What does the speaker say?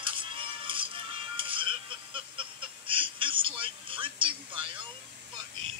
It's like printing my own money.